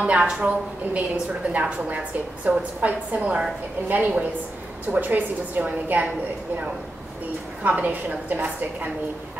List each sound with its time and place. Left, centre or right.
0.0 s a woman's voice: centre
3.9 s a woman's voice: right
7.6 s a woman's voice: right